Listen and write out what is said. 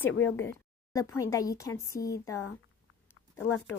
It real good. To the point that you can't see the leftover.